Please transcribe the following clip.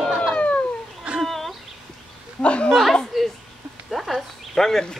Was ist das? Fangen wir.